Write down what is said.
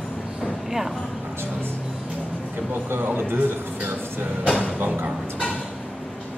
Ja. Schat. Ik heb ook alle deuren geverfd in de woonkamer.